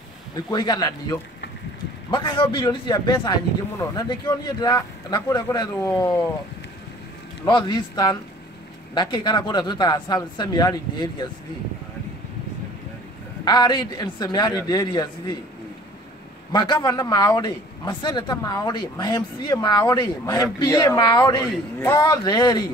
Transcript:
Nĩkuo igananio makaheo bilioni cia mbeca nyingĩ mũno, na nĩkĩo niĩ ndĩra na kũrĩa kũretwo North Eastern na kĩ kana kũrĩa twĩtaga semi arid areas rĩ, arid and semi arid areas rĩ, magavana mao rĩ, maseneta mao rĩ, ma MCA mao rĩ, ma MPA mao rĩ, othe rĩ.